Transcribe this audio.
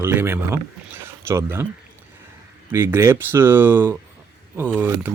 ఏమేమో చూద్దాం. ఈ గ్రేప్స్.